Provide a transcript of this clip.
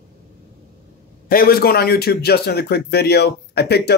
Hey, what's going on YouTube? Just another quick video. I picked up